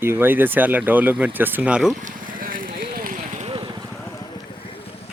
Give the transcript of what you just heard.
ఈ వైద్యశాల డెవలప్మెంట్ చేస్తున్నారు.